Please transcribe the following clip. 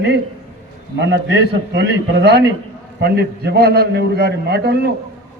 మన దేశ తొలి ప్రధాని పండిత్ జవహర్లాల్ నెహ్రూ గారి మాటలను.